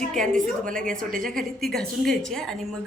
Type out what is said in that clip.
Ji can दिसते तुम्हाला gas ओट्याच्या खाली, ती घासून घ्यायची आहे आणि मग.